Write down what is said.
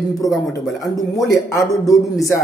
programme to bala. Anduŋ moolu ye aadoo doo dundi saayiŋ.